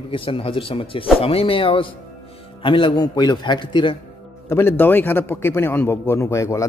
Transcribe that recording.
Notification हजुर समक्ष समयमै आओस्। हामी लागौँ पहिलो फ्याक्टतिर। तपाईँले दबाई खाँदा पक्कै पनि अनुभव गर्नुभएको होला।